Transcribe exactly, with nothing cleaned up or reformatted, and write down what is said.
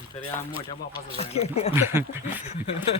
तरी हा मोठ्या बापाचा आहे.